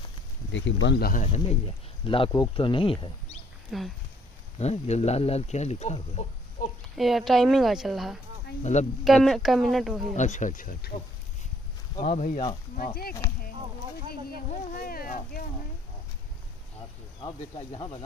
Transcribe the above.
देखिए बन रहा है ना, ये लाक वोक तो नहीं है? नहीं। हाँ, ये लाल लाल क्या लिखा हुआ है? ये टाइमिंग आ चल रहा। मतलब कै मिनट हो गया। अच्छा, अच्छा, ठीक। हाँ भैया, हाँ। मजे के हैं, गुरुजी ही हो हैं, आगे हैं। हाँ बेटा, यहाँ बना।